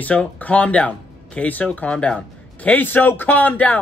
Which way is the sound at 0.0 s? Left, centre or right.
Centre.